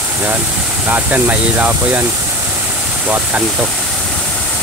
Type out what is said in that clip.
Yan. Lahat yan, may ilaw po yan. Buhat kanto.